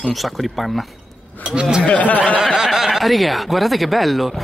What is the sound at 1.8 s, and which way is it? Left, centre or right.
Speech, left.